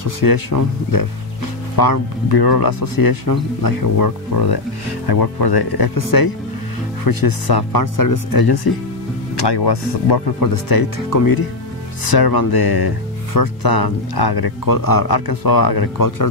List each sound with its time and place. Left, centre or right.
0.0 s speech: left
9.4 s speech: left